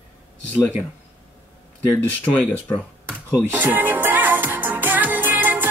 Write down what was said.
Just look at them. They're destroying us, bro. Holy shit.